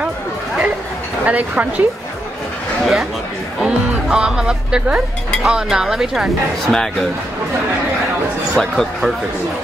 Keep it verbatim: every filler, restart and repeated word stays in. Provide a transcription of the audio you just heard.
Are they crunchy? Yeah. Mm, oh, I'm gonna love. They're good? Oh no, let me try. Smack good. It's like cooked perfectly.